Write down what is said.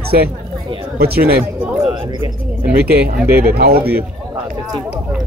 Say? Yeah. What's your name? Enrique. Enrique, I'm David. How old are you? 15.